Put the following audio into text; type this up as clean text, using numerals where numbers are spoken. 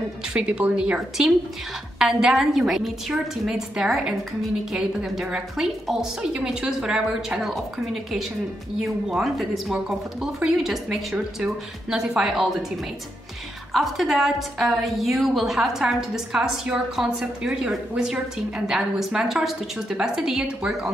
Three people in your team, and then you may meet your teammates there and communicate with them directly. Also, you may choose whatever channel of communication you want that is more comfortable for you. Just make sure to notify all the teammates. After that, you will have time to discuss your concept with your team and then with mentors to choose the best idea to work on.